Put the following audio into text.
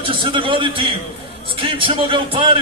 Će se dogoditi, s kim ćemo ga upariti?